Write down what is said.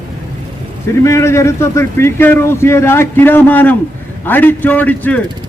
സിനിമയുടെ ചരിത്രത്തിൽ PK റോസിയെ രാഖിരാമാനം അടിച്ചോടിച്ച്.